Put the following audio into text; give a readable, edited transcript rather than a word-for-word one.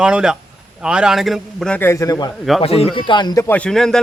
കാണൂല. ആരാണെങ്കിലും ഇവിടെ കയറി ചെന്നെ പോകണം. പക്ഷെ എനിക്ക് എന്റെ പശുവിനെ എന്താ.